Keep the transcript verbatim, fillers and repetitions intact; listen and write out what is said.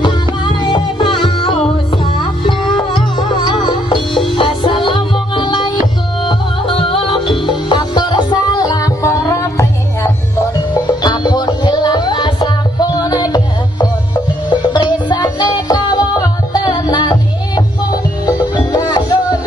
Assalamualaikum, atur salam para priyantun, ampun gelap sampun getun, mrisane kawontenanipun.